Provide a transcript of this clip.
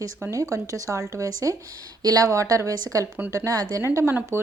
తీసుకొని కొంచెం సాల్ట్ వేసి ఇలా వాటర్ వేసి కలుపుకుంటున్నా. అదేనంటే మనం.